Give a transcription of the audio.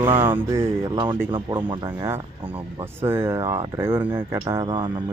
வந்து எல்லா வண்டிக்கெலாம் போட மாட்டாங்க. அவங்க பஸ்ஸு டிரைவருங்க கேட்டால் தான் அந்த மாதிரி.